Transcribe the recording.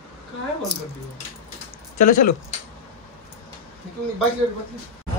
काहे बंद कर दिया? चलो चलो। निकलो, बाइक ले, बाइक ले।